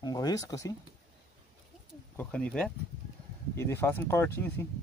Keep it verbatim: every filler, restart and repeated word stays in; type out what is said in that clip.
Um risco assim, com o canivete. E daí faço um cortinho assim.